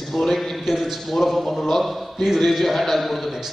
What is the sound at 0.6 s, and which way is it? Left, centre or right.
Speech, centre.